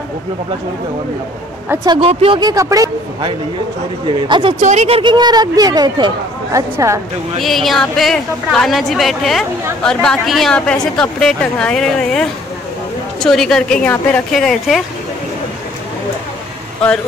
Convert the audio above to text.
गोपियों कपड़ा चोरी किया हुआ है यहाँ पर। अच्छा, गोपियों के कपड़े सफाई नहीं है, चोरी किए गए थे। अच्छा, चोरी करके यहाँ रख दिए गए थे। अच्छा, ये यहाँ पे कान्हा जी बैठे हैं और बाकी यहाँ पे ऐसे कपड़े टंगाए गए हैं, चोरी करके यहाँ पे रखे गए थे। और